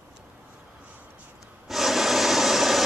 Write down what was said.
(no speech)